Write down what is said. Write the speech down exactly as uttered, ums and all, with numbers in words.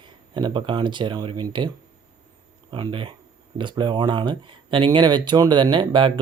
ഞാനിപ്പോൾ കാണിച്ചു തരാം, ഒരു മിനിറ്റ്. അതുകൊണ്ട് ഡിസ്പ്ലേ ഓണാണ്. ഞാനിങ്ങനെ വെച്ചുകൊണ്ട് തന്നെ ബാക്ക്.